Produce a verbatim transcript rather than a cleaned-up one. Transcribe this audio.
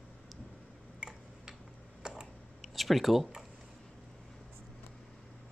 That's pretty cool.